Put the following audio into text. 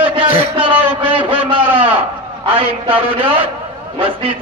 त्या रक्ताला उकळी फोडणारा ऐन तारुण्यात मस्ती.